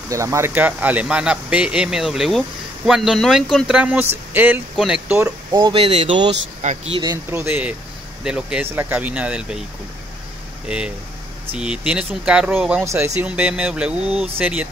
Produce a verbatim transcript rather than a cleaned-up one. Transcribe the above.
De la marca alemana B M W, cuando no encontramos el conector O B D dos aquí dentro de, de lo que es la cabina del vehículo. Eh, si tienes un carro, vamos a decir un B M W Serie